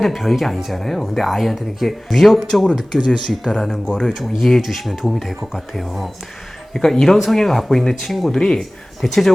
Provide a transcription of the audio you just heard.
별게 아니잖아요. 근데 아이한테는 이게 위협적으로 느껴질 수 있다라는 거를 좀 이해해 주시면 도움이 될 것 같아요. 그러니까 이런 성향을 갖고 있는 친구들이 대체적으로